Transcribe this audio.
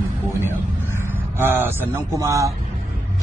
Ko wani abu. Sannan kuma.